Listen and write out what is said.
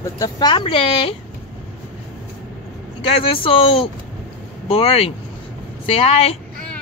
With the family. You guys are so boring. Say hi.